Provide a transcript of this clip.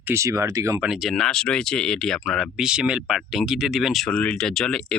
কৃষি ভারতী কোম্পানির যে নাশ রয়েছে এটি আপনারা 20 ml পার ট্যাঙ্কিতে দিবেন 16 লিটার জলে।